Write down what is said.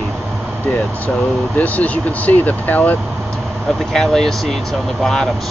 Did. So this, as you can see, the pellet of the Cattleya seeds on the bottom.